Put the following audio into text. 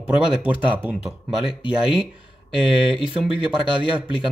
Prueba de puesta a punto, ¿vale? Y ahí hice un vídeo para cada día explicando.